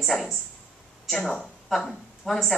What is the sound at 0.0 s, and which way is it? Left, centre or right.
Speech, centre.